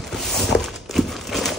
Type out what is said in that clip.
(no speech)